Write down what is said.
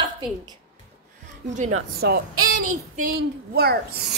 Nothing. You did not saw anything worse.